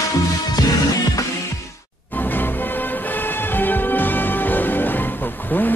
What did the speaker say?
Proclaim.